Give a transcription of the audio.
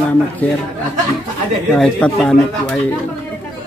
Salamat, sir. At kahit papaano po ay.